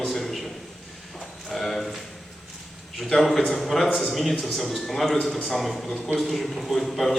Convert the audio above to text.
Васильовича. Життя рухається вперед, все змінюється, все вдосконалюється, так само і в податковій службі проходять певні.